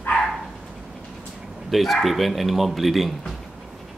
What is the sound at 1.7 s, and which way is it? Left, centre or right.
Speech, centre.